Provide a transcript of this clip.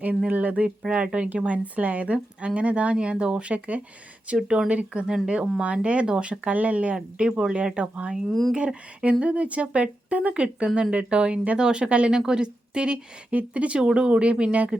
എന്നുള്ളത് ഇപ്പോഴാട്ടോ എനിക്ക് മനസ്സിലായത്. അങ്ങനെ ഇതാ ഞാൻ ദോശയൊക്കെ ചുട്ടുകൊണ്ടിരിക്കുന്നുണ്ട്. ഉമ്മാന്റെ ദോശക്കല്ലല്ലേ അടിപൊളിയാട്ടോ. ഭയങ്കര എന്തെന്ന് വെച്ചാൽ പെട്ടെന്ന് കിട്ടുന്നുണ്ട് കേട്ടോ. എന്റെ ദോശക്കല്ലിനൊക്കെ ഒരു ഇത്തിരി ചൂട് കൂടിയ പിന്നെ.